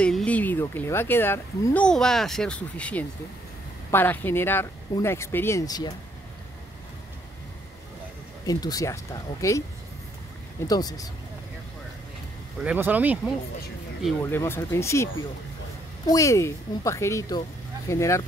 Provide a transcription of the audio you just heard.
De líbido que le va a quedar no va a ser suficiente para generar una experiencia entusiasta, ¿ok? Entonces, volvemos a lo mismo y volvemos al principio. ¿Puede un pajarito generar